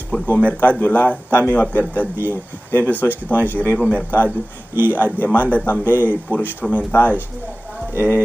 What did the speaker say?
Porque o mercado lá está meio apertadinho. Tem pessoas que estão a gerir o mercado e a demanda também por instrumentais.